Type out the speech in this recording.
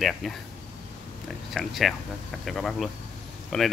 Đẹp nhé. Đấy, trắng trẻo cắt cho các bác luôn. Con này.